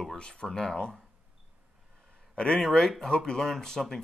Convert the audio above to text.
Lures for now. At any rate, I hope you learned something.